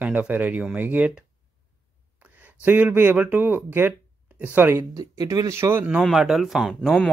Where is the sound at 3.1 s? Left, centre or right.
Right.